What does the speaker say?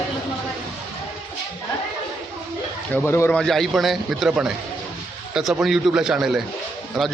बरोबर माझी आई पण आहे, मित्र पण आहे, त्याचा पण यूट्यूबला चॅनल आहे. राजू.